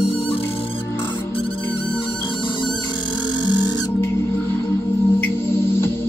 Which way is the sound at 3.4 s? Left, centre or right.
Left.